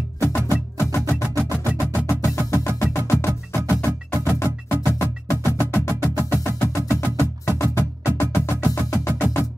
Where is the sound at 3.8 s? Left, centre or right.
Left.